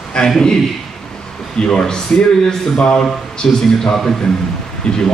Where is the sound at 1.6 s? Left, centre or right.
Centre.